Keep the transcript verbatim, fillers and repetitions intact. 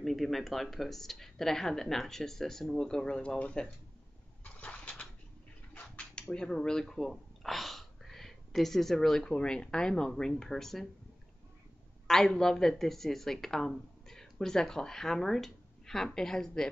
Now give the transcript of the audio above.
Maybe my blog post that I have that matches this and will go really well with it. We have a really cool, oh, this is a really cool ring. I'm a ring person. I love that this is like, um, what is that called? Hammered? Ham- it has the